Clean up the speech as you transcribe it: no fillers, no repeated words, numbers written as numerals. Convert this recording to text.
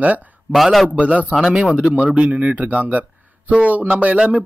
பாலாவுக்கு பதிலாக சனமே வந்துட்டு மறுபடியும் நின்றுட்டு இருக்காங்க. ஸோ நம்ம எல்லாருமே.